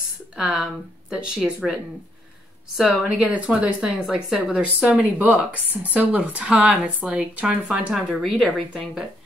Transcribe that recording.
That she has written. So, and again, it's one of those things, like I said, where there's so many books and so little time, it's like trying to find time to read everything. But